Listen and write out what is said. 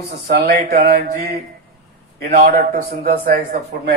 Sunlight energy in order to synthesize the food.